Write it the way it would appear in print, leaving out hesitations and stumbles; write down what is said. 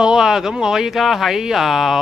好啊！咁我依家喺。